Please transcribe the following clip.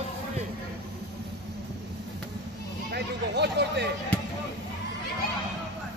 Daj długo, chodź, Wojtek!